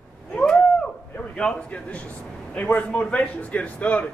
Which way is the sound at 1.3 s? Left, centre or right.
Centre.